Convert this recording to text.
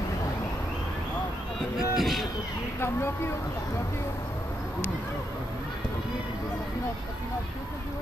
Está melhor que eu, está melhor que eu. Afinal de contas, eu.